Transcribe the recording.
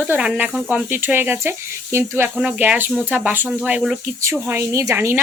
তো রান্না এখন কমপ্লিট হয়ে গেছে, কিন্তু এখনও গ্যাস মোছা, বাসন ধোয়া এগুলো কিচ্ছু হয়নি। জানি না।